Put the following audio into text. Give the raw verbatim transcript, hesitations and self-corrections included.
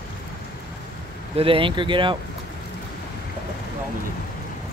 Did the anchor get out? No.